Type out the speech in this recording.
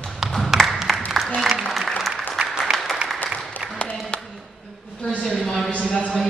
Thank you. And thank you for the Thursday reminder, so that's why he